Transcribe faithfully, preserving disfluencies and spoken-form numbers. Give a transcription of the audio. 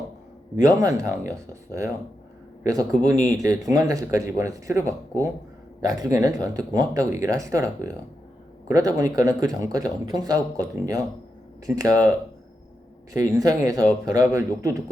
위험한 상황이었었어요. 그래서 그분이 이제 중환자실까지 입원해서 치료받고 나중에는 저한테 고맙다고 얘기를 하시더라고요. 그러다 보니까는 그 전까지 엄청 싸웠거든요. 진짜 제 인생에서 별의별 욕도 듣고.